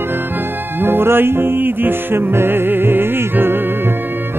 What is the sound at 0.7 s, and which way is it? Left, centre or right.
Music, right.